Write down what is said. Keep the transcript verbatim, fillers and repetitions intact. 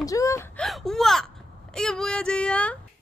좋아. 우와! 이게 뭐야, 제이야?